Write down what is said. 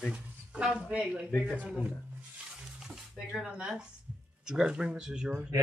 How big? Like bigger than this? Did you guys bring this as yours?